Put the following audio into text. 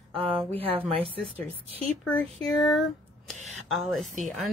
We have My Sister's Keeper here. Let's see.